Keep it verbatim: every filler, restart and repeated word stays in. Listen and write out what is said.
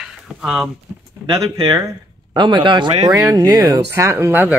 Um, another pair. Oh my gosh, brand, brand new, new patent leather.